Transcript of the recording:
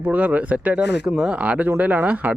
സെറ്റായിട്ടാണ് നിൽക്കുന്നത്. ആരുടെ ചൂണ്ടയിലാണ്?